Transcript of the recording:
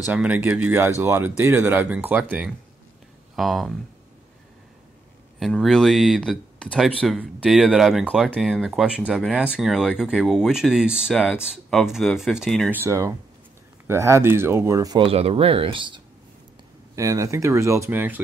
I'm going to give you guys a lot of data that I've been collecting. And really, the types of data that I've been collecting and the questions I've been asking are like, okay, well, which of these sets of the 15 or so that had these old border foils are the rarest? And I think the results may actually